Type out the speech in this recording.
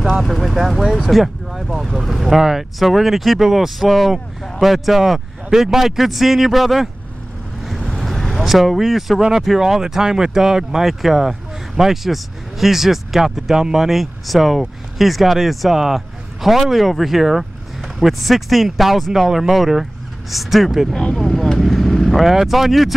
Stop and went that way, so keep your eyeballs open. All right, so we're gonna keep it a little slow, but Big Mike, good seeing you, brother. So we used to run up here all the time with Doug. Mike's just, he's just got the dumb money. So he's got his Harley over here with $16,000 motor. Stupid. All right, it's on YouTube.